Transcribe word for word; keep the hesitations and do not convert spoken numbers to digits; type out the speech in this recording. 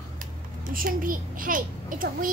You shouldn't be. Hey, it's illegal.